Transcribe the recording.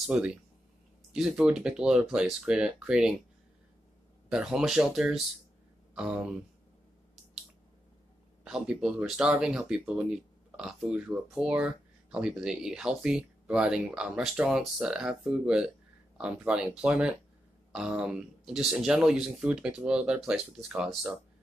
Smoothee. Using food to make the world a better place, creating better homeless shelters, helping people who are starving, help people who need food who are poor, help people to eat healthy, providing restaurants that have food, with providing employment, and just in general using food to make the world a better place with this cause. So.